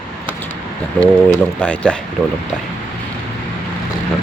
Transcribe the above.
โรยลงไปจ้ะโรยลงไป